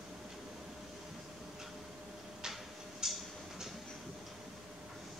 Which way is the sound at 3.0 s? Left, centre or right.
Centre.